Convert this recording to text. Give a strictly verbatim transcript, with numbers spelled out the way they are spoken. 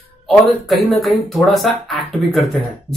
और कहीं ना कहीं थोड़ा सा एक्ट भी करते हैं।